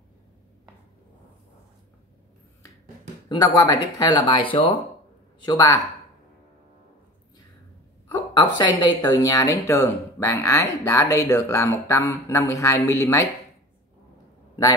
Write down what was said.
Chúng ta qua bài tiếp theo là bài số 3. Học sinh đi từ nhà đến trường, bạn ái đã đi được là 152 mm. Đây.